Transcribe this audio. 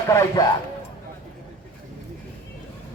करायच्या.